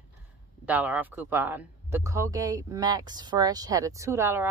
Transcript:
Dollar off coupon. The Colgate Max Fresh had a $2